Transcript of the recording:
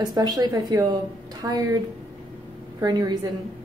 Especially if I feel tired for any reason.